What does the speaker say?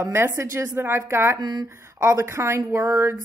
messages that I've gotten, all the kind words.